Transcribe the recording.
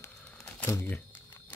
저는 이게.